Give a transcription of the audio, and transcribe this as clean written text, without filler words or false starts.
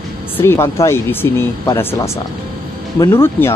Sri Pantai di sini pada Selasa. Menurutnya,